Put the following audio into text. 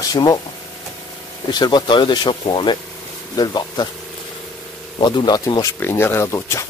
Massimo il serbatoio del sciacquone del water. Vado un attimo a spegnere la doccia.